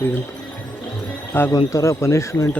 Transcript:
ಅಂತ. ಆಗ ಒಂಥರ ಪನಿಷ್ಮೆಂಟ್.